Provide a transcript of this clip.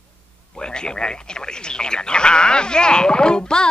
Boy, I can't wait to play. Yeah. Oh,